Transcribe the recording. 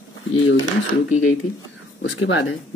ये योजना शुरू की गई थी। उसके बाद है।